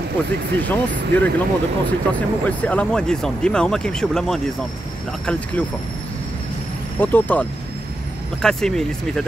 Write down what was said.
Aux exigences du règlement de consultation MOLC à la moins disante. ديما هما كيمشيو ب la moins disante، الأقل تكلفة. Au total القاسمي اللي سميتها.